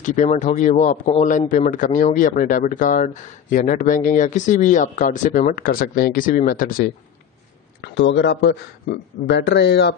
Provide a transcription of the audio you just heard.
की पेमेंट होगी वो आपको ऑनलाइन पेमेंट करनी होगी, अपने डेबिट कार्ड या नेट बैंकिंग या किसी भी आप कार्ड से पेमेंट कर सकते हैं, किसी भी मेथड से। तो अगर आप बेटर रहेगा।